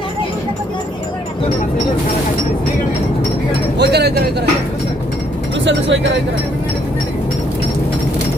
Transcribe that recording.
ওই করে, ওই করে, ওই করে। লুসো, লুসো, ওই করে, ওই করে।